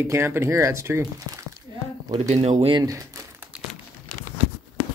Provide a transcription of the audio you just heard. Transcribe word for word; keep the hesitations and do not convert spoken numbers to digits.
Camping here, that's true. Yeah. Would have been no wind.